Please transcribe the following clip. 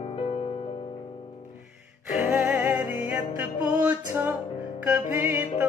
खैरियत पूछो कभी तो।